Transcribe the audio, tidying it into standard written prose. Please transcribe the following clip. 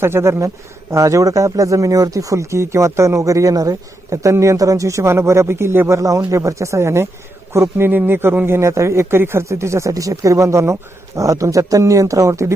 दिवसाच्या दरम्यान जेवढं काय आपल्या जमिनीवरती फुलकी किंवा तण वगैरे येणार आहे, त्या तण नियंत्रणाच्या हिशोबानं बऱ्यापैकी लेबर लावून लेबरच्या सहाय्याने खुरपणी निंदणी करून घेण्यात यावी. एकरी खर्च त्याच्यासाठी शेतकरी बांधवांनो तुमच्या तण नियंत्रणावरती.